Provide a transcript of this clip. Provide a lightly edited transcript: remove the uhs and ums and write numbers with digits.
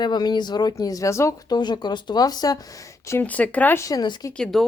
Треба мені зворотній зв'язок, хто вже користувався, чим це краще, наскільки довго.